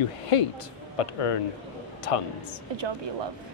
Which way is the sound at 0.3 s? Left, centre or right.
Left.